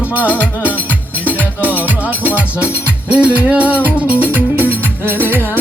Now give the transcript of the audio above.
Ormanı bize doğru akmasın. Hülya, Hülya.